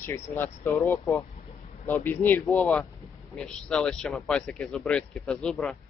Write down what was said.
2018 року на об'їзній Львова між селищами Пасіки Зубрицькі та Зубра.